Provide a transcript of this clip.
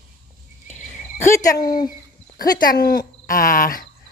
คือจัง